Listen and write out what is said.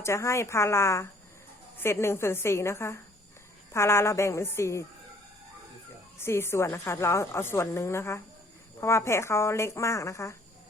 จะให้พารา เศษ1/4นะคะ พาราเราแบ่งเป็นสี่ส่วนนะคะ เราเอาส่วนหนึ่งนะคะ เพราะว่าแพะเขาเล็กมากนะคะ